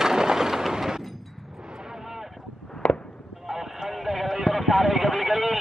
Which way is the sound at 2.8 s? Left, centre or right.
Left.